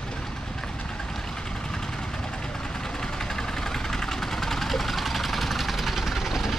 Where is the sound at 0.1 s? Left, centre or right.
Centre.